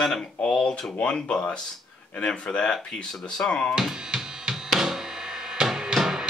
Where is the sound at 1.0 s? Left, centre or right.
Centre.